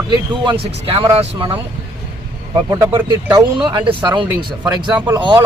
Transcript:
216 cameras మనం Puttaparthi town and surroundings, for example all.